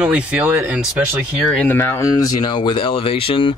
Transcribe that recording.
Definitely feel it, and especially here in the mountains, you know, with elevation.